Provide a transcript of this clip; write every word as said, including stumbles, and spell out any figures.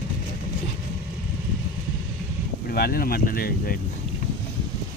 இப்படி வலையில் மாட்டினாலே இதாகிடும்.